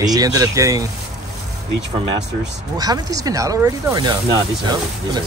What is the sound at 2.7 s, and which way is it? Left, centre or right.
Speech, centre.